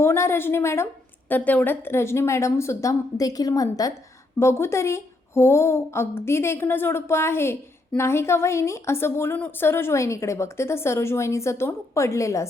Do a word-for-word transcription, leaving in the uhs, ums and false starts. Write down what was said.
हो ना रजनी मॅडम? तर तेवढ्यात रजनी मॅडमसुद्धा देखील म्हणतात, बघू तरी, हो अगदी देखणं जोडपं आहे नाही का वहिनी? असं बोलून सरोज वहिनीकडे बघते तर सरोज वहिनीचं तोंड पडलेलं असतं.